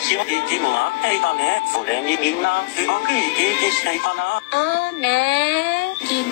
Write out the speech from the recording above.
息も合っていたね。それにみんなすごく生き生きしていたな。そうね。